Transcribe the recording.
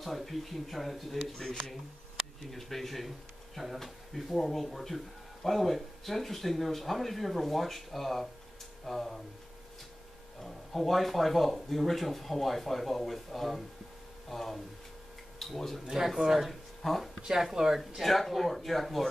Outside Peking, China. Today it's Beijing. Peking is Beijing, China, before World War II. By the way, it's interesting, there was, how many of you ever watched Hawaii Five-O, the original Hawaii Five-O with, what was it? Jack Lord. Huh? Jack Lord. Jack Lord, Jack Lord.